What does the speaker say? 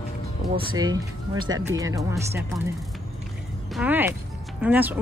But we'll see. Where's that bee? I don't want to step on it. All right, and that's what